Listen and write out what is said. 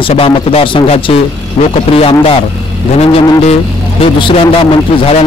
विधानसभा मतदारसंघाचे लोकप्रिय आमदार धनंजय मुंडे हे दुसऱ्यांदा मंत्री झाल्यानंतर.